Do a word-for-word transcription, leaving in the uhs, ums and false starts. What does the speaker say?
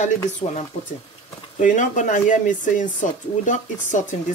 This one I'm putting. So you're not gonna hear me saying salt. We don't eat salt in this.